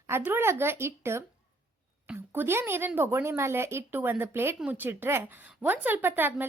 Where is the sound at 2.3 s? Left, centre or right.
Right.